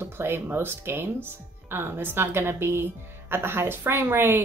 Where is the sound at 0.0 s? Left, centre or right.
Right.